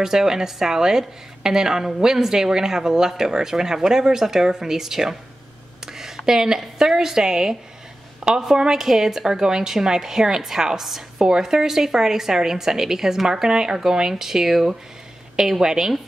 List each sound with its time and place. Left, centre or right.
0.0 s a woman's voice: centre